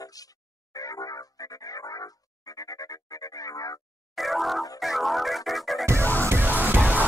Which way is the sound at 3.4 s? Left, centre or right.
Left.